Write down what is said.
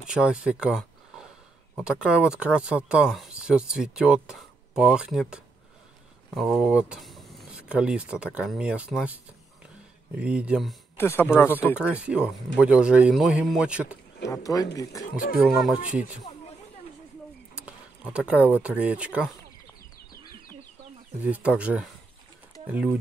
Часика. Вот такая вот красота. Все цветет, пахнет. Вот. Скалистая такая местность. Видим. Ты собрался. Но зато красиво. Бодя уже и ноги мочит. На той бік. Успел намочить. Вот такая вот речка. Здесь также люди.